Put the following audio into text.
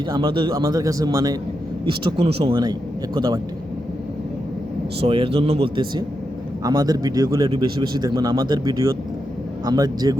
আমাদের কাছে মানে স্টক কোনো সময় নাই, এক কথা বাট্টি। সো এর জন্য বলতেছি, আমাদের ভিডিওগুলো একটু বেশি বেশি দেখবেন। আমাদের ভিডিও আমরা যেগুলো।